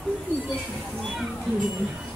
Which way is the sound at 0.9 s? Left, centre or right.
Centre.